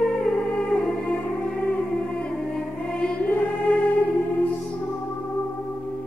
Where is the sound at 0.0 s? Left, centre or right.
Centre.